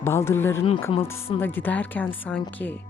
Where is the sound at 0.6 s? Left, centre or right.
Centre.